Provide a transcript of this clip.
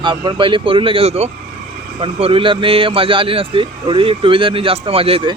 आपण पहिले four wheeler घेत होतो, पण फोर व्हीलरने मजा आली नसती एवढी, टू व्हीलरने जास्त मजा येते.